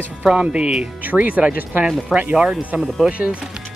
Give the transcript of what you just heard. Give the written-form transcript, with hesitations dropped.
From the trees that I just planted in the front yard and some of the bushes.